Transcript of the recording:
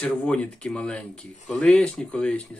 Червоні такі маленькі. Колишні, колишні.